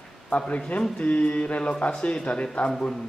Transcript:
Pabrik HIM direlokasi dari Tambun.